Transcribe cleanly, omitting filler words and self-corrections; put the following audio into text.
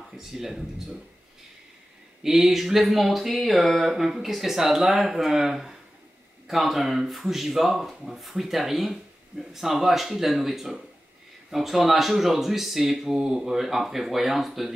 Apprécie la nourriture. Et je voulais vous montrer un peu qu'est-ce que ça a l'air quand un frugivore ou un fruitarien s'en va acheter de la nourriture. Donc ce qu'on a acheté aujourd'hui, c'est pour en prévoyance de